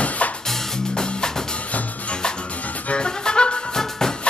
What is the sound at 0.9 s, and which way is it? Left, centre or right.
Music, left.